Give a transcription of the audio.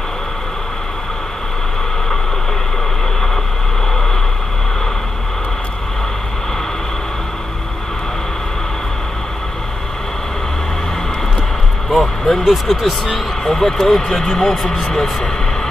Bon, même de ce côté-ci, on voit quand même qu'il y a du monde sur le 19.